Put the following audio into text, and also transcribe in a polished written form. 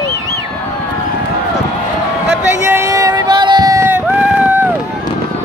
Happy New Year, everybody! Woo!